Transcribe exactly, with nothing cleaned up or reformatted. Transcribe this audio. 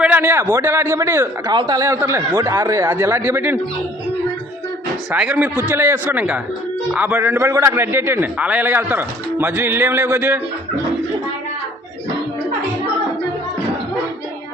పెట్టి అన్నయ్య, బోటు ఎలా అడిగి పెట్టి కావాలితే అలా వెళ్తారులే. బోటు అది ఎలా అడిగి పెట్టండి. సాయిగారు, మీరు కుర్చీలో వేసుకోండి. ఇంకా ఆ బ- రెండు బళ్ళు కూడా అక్కడ రెడ్డి పెట్టండి. అలా ఇలాగ వెళ్తారు. మధ్యలో ఇల్లు ఏం లేవు కదా.